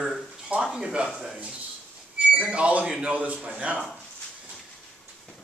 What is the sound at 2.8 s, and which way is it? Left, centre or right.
Speech, centre.